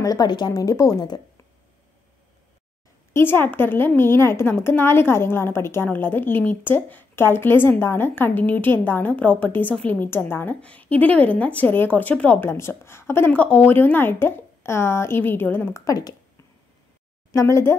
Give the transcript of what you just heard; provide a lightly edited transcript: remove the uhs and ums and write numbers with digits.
നമ്മൾ പഠിക്കാൻ വേണ്ടി പോകുന്നത്. ഈ ചാപ്റ്ററിൽ മെയിനായിട്ട് നമുക്ക് നാല് കാര്യങ്ങളാണ് പഠിക്കാനുള്ളത്. ലിമിറ്റ്, കാൽക്കുലസ് എന്താണ്, കണ്ടിന്യൂറ്റി എന്താണ്, properties of limit എന്താണ്, ഇതിൽ വരുന്ന ചെറിയ കുറച്ച് പ്രോബ്ലംസും. അപ്പോൾ നമുക്ക് ഓരോന്നായിട്ട് ഈ വീഡിയോയിൽ നമുക്ക് പഠിക്കാം. നമ്മളിത്